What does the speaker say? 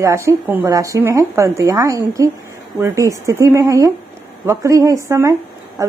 राशि कुंभ राशि में है, परंतु यहाँ इनकी उल्टी स्थिति में है, ये वक्री है इस समय। अब